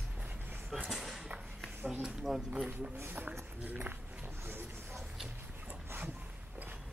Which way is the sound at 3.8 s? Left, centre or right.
Right.